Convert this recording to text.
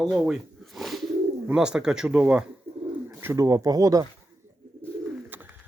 Головий. У нас така чудова, чудова погода.